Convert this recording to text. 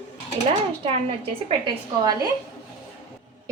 ఇలా స్టాండ్ వచ్చేసి పెట్టేసుకోవాలి.